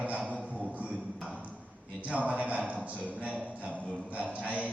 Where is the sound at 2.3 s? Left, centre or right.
Right.